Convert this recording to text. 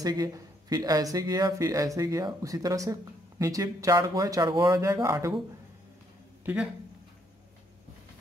गया, फिर ऐसे गया, फिर ऐसे गया, उसी तरह से नीचे 4 गो है, 4 गो आ जाएगा, 8 गो, ठीक है।